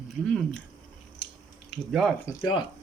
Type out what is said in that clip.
สุดยอด สุดยอด